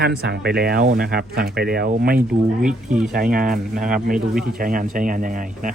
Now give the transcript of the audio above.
ท่านสั่งไปแล้วนะครับ สั่งไปแล้วไม่ดูวิธีใช้งานนะครับ ไม่รู้วิธีใช้งานใช้งานยังไงนะ